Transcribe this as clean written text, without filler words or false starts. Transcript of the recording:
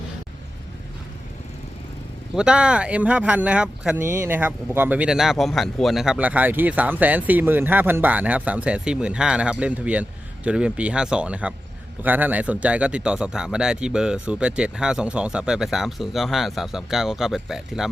คูโบต้า M5000 นะครับ คันนี้นะครับ อุปกรณ์ใบมีดด้านหน้าพร้อมผ่านพวนนะครับ ราคาอยู่ที่ 345,000 บาทนะครับ 345,000นะครับ เล่มทะเบียนจดทะเบียนปี 52 นะครับ ลูกค้าท่านไหนสนใจก็ติดต่อสอบถามมาได้ที่เบอร์ 0875223883 095 339 9988 ที่ร้าน